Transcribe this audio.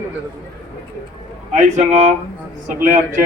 आयज हांगा सगळे आमचे.